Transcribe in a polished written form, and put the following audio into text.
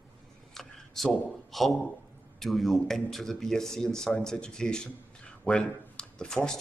So how do you enter the BSc in Science Education? Well, the first